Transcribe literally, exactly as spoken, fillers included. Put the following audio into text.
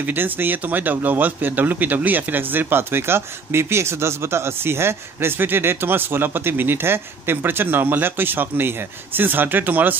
Evidence नहीं है तुम्हारी W P W या फिर एक्सेसरी पाथवे का। बीपी एक सौ दस बटा अस्सी है, रेस्पिरेटरी रेट तुम्हारा सोलह प्रति मिनट है, टेम्परेचर नॉर्मल है, कोई शॉक नहीं है। Since heart rate तुम्हारा।